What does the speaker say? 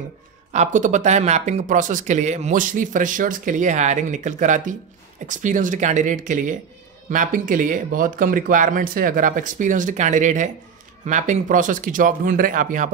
आपको तो पता है मैपिंग प्रोसेस के लिए मोस्टली फ्रेशर्स के लिए हायरिंग निकल कर आती, एक्सपीरियंस्ड कैंडिडेट के लिए मैपिंग के लिए बहुत कम रिक्वायरमेंट्स है। अगर आप एक्सपीरियंस्ड कैंडिडेट है, मैपिंग प्रोसेस की जॉब ढूंढ रहे हैं, आप यहाँ पर।